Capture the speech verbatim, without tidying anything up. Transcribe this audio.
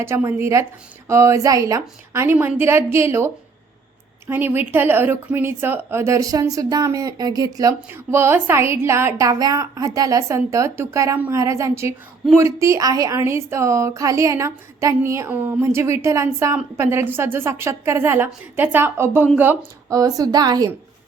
मंदिरात अ, जायला आणि मंदिरात गेलो आणि विठ्ठल रुक्मिणीचं अ, दर्शनसुद्धा आम्ही अ, घेतलं व साईडला डाव्या हाताला संत तुकाराम महाराजांची मूर्ती आहे आणि अ, खाली आहे ना त्यांनी अ, म्हणजे विठ्ठलांचा पंधरा दिवसात जो साक्षात्कार झाला त्याचा अभंग अ, सुद्धा आहे.